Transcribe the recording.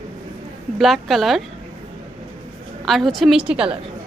Black colour আর হচ্ছে মিষ্টি colour.